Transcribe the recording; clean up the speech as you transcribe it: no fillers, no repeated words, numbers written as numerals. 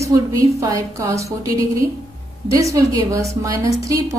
This would be 5 cos 40 degree. This will give us minus 3.